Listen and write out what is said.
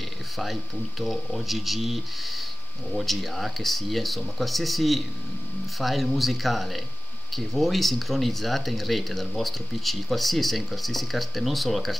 File.ogg, OGA che sia, insomma, qualsiasi file musicale che voi sincronizzate in rete dal vostro PC, qualsiasi, in qualsiasi cartella, non solo la cartella.